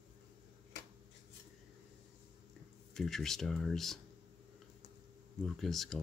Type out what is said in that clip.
Future Stars, Lucas.